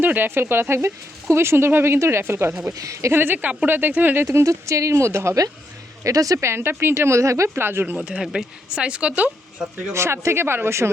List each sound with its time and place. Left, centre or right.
0.0 s speech: right
2.7 s speech: right
3.1 s speech: right
4.4 s speech: right
6.0 s speech: right
6.4 s speech: right
7.6 s speech: right
7.9 s speech: centre
9.9 s speech: right